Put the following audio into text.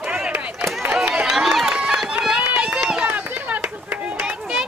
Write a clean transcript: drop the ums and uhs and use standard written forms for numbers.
All right, good job. Good hustle, girl.